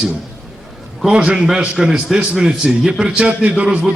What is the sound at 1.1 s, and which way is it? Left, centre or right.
A man's voice, centre.